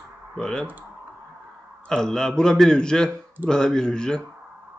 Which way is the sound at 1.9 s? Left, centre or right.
Centre.